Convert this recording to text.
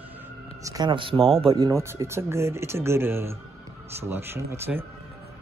It's kind of small, but you know, it's a good selection, I'd say.